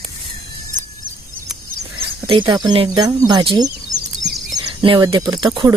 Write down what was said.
आता इथं आपण एकदा भाजी नैवेद्यापुरता खोडून.